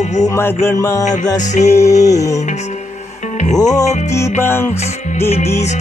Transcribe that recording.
Who my grandmother sings of the banks the.